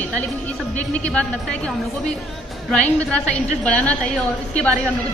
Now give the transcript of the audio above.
था, लेकिन ये सब देखने के बाद लगता है कि हम लोग को भी ड्राइंग में थोड़ा सा इंटरेस्ट बढ़ाना चाहिए और इसके बारे में हम लोग को।